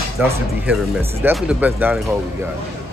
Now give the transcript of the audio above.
Dumpster be hit or miss. It's definitely the best dining hall we got.